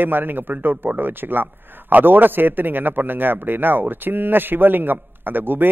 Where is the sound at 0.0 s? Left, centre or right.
Right.